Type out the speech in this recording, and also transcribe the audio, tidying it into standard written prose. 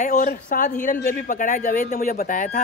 और साथ हिरन पे भी पकड़ा है, जावेद ने मुझे बताया था।